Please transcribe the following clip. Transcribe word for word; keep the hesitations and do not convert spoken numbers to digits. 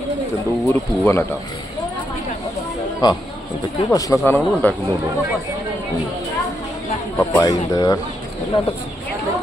എന്തോ ഒരു പൂവാണ് കേട്ടോ. ആ, എന്തൊക്കെയോ ഭക്ഷണ സാധനങ്ങളും ഉണ്ടാക്കുന്നുള്ളൂ. പപ്പായ ഉണ്ട്, എല്ലാണ്ട്.